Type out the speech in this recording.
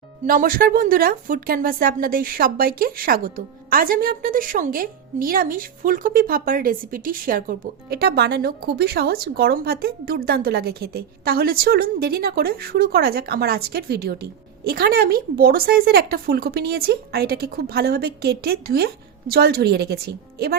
নমস্কার বন্ধুরা, ফুড ক্যানভাসে আপনাদের সবাইকে স্বাগত। আজ আমি আপনাদের সঙ্গে নিরামিষ ফুলকপি ভাপার রেসিপিটি শেয়ার করব। এটা বানানো খুবই সহজ, গরম ভাতে দুর্দান্ত লাগে খেতে। তাহলে চলুন দেরি না করে শুরু করা যাক আমার আজকের ভিডিওটি। এখানে আমি বড় সাইজের একটা ফুলকপি নিয়েছি আর এটাকে খুব ভালোভাবে কেটে ধুয়ে জল ঝরিয়ে রেখেছি। এবার